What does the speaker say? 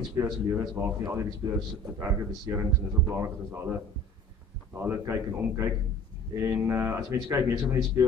Spelers se lewens waarvan al hierdie spelers sit met erge beserings en dit is ook belangrik dat ons na hulle kyk en omkyk. En as jy mens kyk, meeste van die spelers